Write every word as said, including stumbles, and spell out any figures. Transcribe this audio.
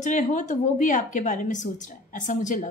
रहे हो तो वो भी आपके बारे में सोच रहा है, ऐसा मुझे लग।